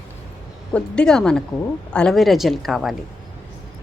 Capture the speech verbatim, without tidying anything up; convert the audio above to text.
కొద్దిగా మనకు aloe vera gel కావాలి.